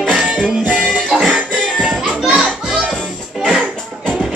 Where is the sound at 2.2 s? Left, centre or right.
Centre.